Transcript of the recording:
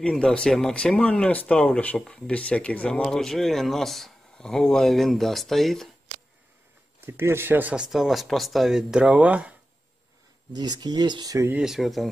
Windows я максимальную ставлю, чтобы без всяких заморочек. Вот уже у нас голая винда стоит. Теперь сейчас осталось поставить дрова. Диск есть, все есть. Вот он.